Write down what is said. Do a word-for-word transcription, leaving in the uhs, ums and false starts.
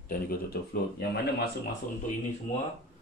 Dan juga total float. Yang mana masuk-masuk untuk ini semua.